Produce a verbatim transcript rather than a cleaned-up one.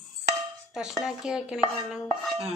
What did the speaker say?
കഷ്ണാക്കി വെക്കണേക്കാളും.